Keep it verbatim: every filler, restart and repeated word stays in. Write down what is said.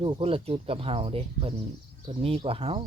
อยู่คนละจุดกับเฮาเด้เพิ่นเพิ่นมีกว่าเฮา